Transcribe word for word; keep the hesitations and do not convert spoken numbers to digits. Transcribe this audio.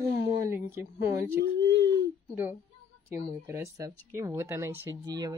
Маленький мальчик. Да, ты мой красавчик. И вот она еще девочка.